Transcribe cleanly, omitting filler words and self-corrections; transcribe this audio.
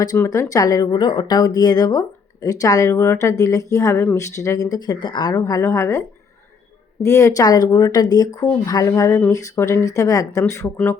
মতন চালের গুঁড়ো, ওটাও দিয়ে দেবো। এই চালের গুঁড়োটা দিলে কি হবে, মিষ্টিটা কিন্তু খেতে আরও ভালো হবে। দিয়ে চালের গুঁড়োটা দিয়ে খুব ভালোভাবে মিক্স করে নিতে হবে, একদম শুকনো।